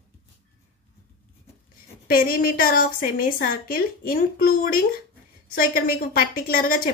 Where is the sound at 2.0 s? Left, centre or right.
Left.